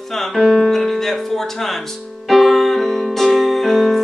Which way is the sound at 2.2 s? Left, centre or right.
Centre.